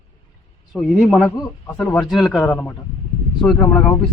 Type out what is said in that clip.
So ఇది మనకు అసలు ఒరిజినల్ కలర్ అనమాట. సో ఇక్కడ మనకు.